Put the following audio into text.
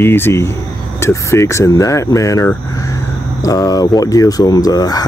Easy to fix in that manner. What gives them the